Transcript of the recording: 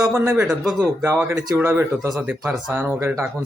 पण नाही भेटत बघ, गावाकडे चिवडा भेटतो तसा ते फरसाण वगैरे टाकून.